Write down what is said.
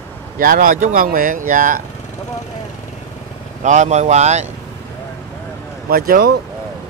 Dạ rồi, chúc ngon miệng. Dạ. Rồi mời ngoại. Mời chú.